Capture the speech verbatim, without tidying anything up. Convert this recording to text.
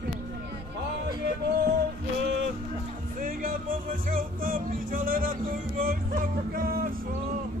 Panie Boże, cygan może się utopić, ale ratujmy ojca Łukasza.